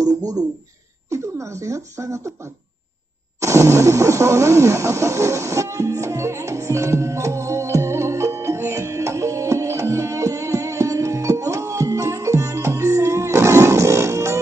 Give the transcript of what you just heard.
Buru-buru. Itu nasihat sangat tepat. Tapi persoalannya apakah